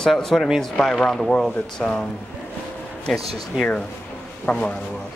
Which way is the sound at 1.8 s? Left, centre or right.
Left.